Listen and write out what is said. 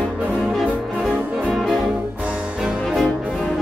(no speech)